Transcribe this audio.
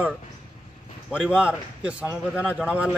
ପରିବାରକେ ସମବେଦନା ଜଣାବାର।